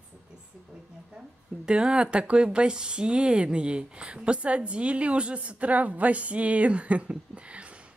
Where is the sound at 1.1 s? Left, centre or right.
Centre.